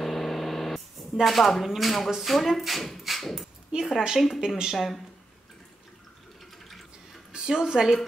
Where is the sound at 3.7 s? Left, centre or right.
Centre.